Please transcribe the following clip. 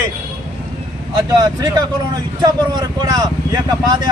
శ్రీకాకుళం ఇచ్చాపురం వరకు కూడా ఈ యొక్క పాదయాత్ర.